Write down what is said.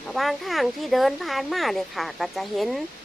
ระหว่างทางที่เดินผ่านมาเนี่ยค่ะ ก็จะเห็น